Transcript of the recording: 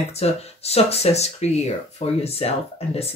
Echt success creëren voor jezelf. En this.